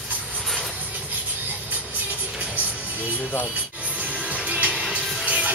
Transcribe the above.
余裕だ。